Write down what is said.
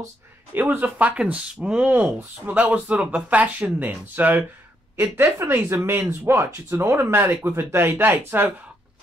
It was a fucking small, that was sort of the fashion then. So it definitely is a men's watch. It's an automatic with a day date. So